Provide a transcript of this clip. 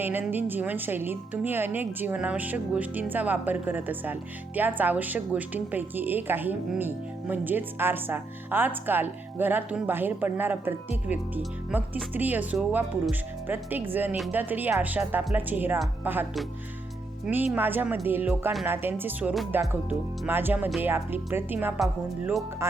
दैनंदिन जीवनशैलीत तुम्ही अनेक जीवनावश्यक गोष्टींचा वापर करत असाल. त्याच आवश्यक गोष्टींपैकी एक आहे मी, म्हणजेच आरसा. आजकाल घरातून बाहेर पडणारा प्रत्येक व्यक्ती, मग ती स्त्री असो वा पुरुष, प्रत्येकजण एकदा तरी आरशात आपला चेहरा पाहतो. मी माझ्यामध्ये लोकांना त्यांचे स्वरूप दाखवतो. माझ्यामध्ये आपली प्रतिमा पाहून लोक.